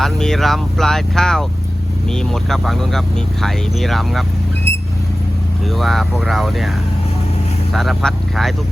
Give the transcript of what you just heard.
ารมีรำปลายข้าว มีหมดครับฝั่งนู้นครับ มีไข่มีรำครับ ถือว่าพวกเราเนี่ย สารพัดขายทุก